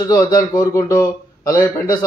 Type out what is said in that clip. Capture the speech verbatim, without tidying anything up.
వద్దని కోరుకుంటూ, అలాగే పెంట.